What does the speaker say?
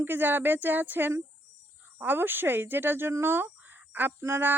যারা বেঁচে আছেন অবশ্যই যেটার জন্য আপনারা।